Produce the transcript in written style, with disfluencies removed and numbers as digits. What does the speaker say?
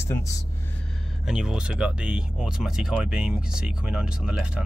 Distance, and you've also got the automatic high beam you can see coming on just on the left hand.